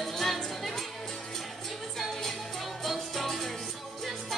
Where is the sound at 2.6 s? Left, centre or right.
Centre.